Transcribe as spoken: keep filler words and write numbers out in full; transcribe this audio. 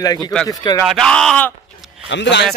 लड़की को किस कर रहा था। हम तो।